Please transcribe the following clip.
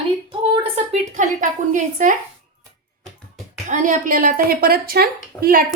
आणि थोडंसं पीठ खाली टाकून घ्यायचं आहे आणि आपल्याला आता हे परत छान लाटून.